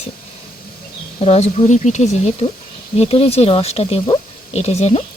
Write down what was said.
রসভরি পিঠে যেহেতু ভেতরে যে রসটা দেব এটা যেন